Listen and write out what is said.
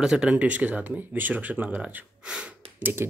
थोड़ा सा turn twist के साथ में विश्वरक्षक नागराज। देखिए।